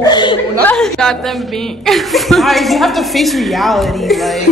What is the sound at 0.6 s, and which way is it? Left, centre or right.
A woman's voice, centre.